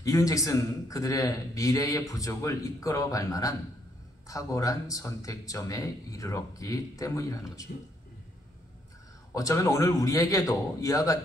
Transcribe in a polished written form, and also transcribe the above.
이윤즉슨 그들의 미래의 부족을 이끌어갈 만한 탁월한 선택점에 이르렀기 때문이라는 것입니다. 어쩌면 오늘 우리에게도 이와 같은